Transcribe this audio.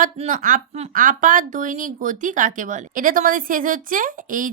আপাত দৈনিক গতি কাকে বলে? এটা তোমাদের শেষ হচ্ছে এই।